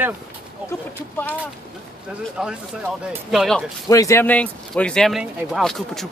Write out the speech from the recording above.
Koopa Troopa. This is all I have to say all day. Yo, yo, we're examining. We're examining. Hey, wow, Koopa Troopa.